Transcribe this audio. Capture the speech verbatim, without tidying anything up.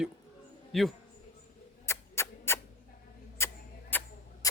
You.